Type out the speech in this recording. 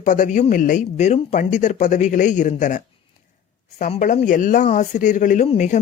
பதவியும் இல்லை, வெறும் பண்டிதர் பதவிகளே இருந்தன. சம்பளம் எல்லா ஆசிரியர்களிலும் மிக